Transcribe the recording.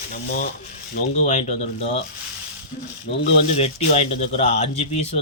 நம்ம நொங்கு வாங்கிட்டு வந்திருந்தோம். நொங்கு வந்து வெட்டி வாங்கிட்டு வந்துருக்குறோம். 5 பீஸ்.